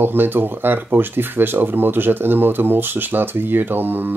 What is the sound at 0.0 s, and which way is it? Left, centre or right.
Speech, right.